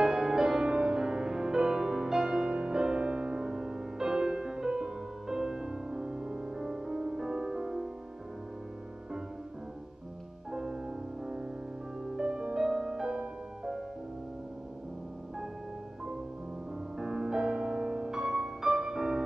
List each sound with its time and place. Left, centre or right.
0.0 s music: centre
10.5 s music: centre
17.0 s music: centre